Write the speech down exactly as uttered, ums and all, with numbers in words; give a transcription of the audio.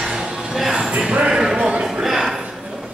Now. Keep bringing it. Come on, keep bringing it. Now.